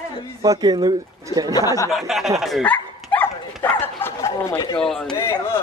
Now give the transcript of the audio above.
Fucking lose. Just kidding. Oh my god.